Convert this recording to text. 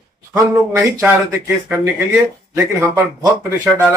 हम लोग नहीं चाह रहे थे केस करने के लिए, लेकिन हम पर बहुत प्रेशर डाला।